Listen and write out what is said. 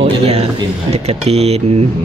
Oh iya, deketin.